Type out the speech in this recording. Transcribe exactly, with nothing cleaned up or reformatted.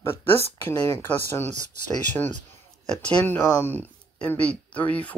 But this Canadian Customs stations at ten um, N B three.